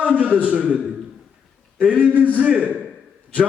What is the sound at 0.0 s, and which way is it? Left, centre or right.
A man's voice, right.